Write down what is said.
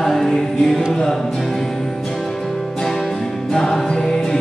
If you love me, do not hate.